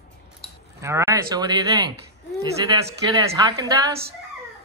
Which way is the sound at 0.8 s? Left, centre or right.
Centre.